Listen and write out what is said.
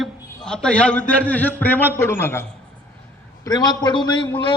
आता ह्या विद्यार्थी दशेत प्रेमात पडू नका. प्रेमात पडूनही मुलं.